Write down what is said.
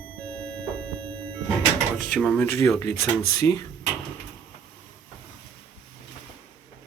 Zobaczcie, mamy drzwi od licencji.